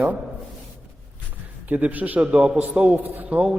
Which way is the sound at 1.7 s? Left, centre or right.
Right.